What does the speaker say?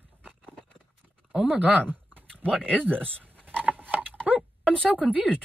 Oh my God. What is this? I'm so confused.